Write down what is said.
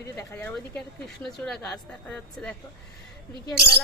দেখা যায়। ওইদিকে একটা কৃষ্ণচূড়া গাছ দেখা যাচ্ছে, দেখো বিকেলবেলা।